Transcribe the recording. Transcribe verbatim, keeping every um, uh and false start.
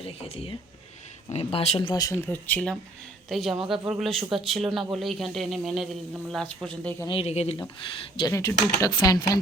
রেখে দিয়ে আমি বাসন ফাসন ধুচ্ছিলাম, তাই জামা কাপড়গুলো শুকাচ্ছিল না বলে এইখানটা এনে মেনে দিলাম। লাস্ট পর্যন্ত এখানেই রেখে দিলাম, যেন একটু টুকটাক ফ্যান ফ্যান।